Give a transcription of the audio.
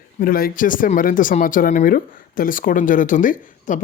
మీరు లైక్ చేస్తే మరింత సమాచారాన్ని మీరు తెలుసుకోవడం జరుగుతుంది.